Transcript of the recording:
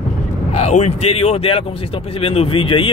O interior dela, como vocês estão percebendo no vídeo aí,